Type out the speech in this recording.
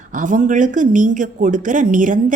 அவங்களுக்கு நீங்கள் கொடுக்குற நிரந்தர.